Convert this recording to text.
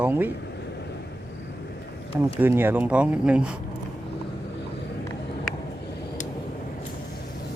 2 วิ ให้มันกลืนเหยื่อลงท้องนิดนึง